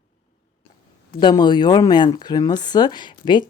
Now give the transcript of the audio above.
Damağı yormayan kreması ve